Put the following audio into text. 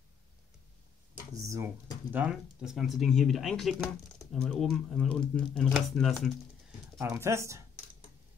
So, dann das ganze Ding hier wieder einklicken. Einmal oben, einmal unten einrasten lassen. Arm fest.